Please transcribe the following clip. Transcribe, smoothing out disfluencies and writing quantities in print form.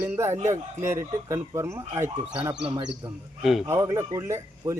ಅಲ್ಲೇ clarity confirm ಆಯಿತು ಶಾಣಪ್ಪನ ಮಾಡಿದ್ದೊಂದು. ಆವಾಗಲೇ ಕೂಡಲೇ ಪೊಲೀಸ್.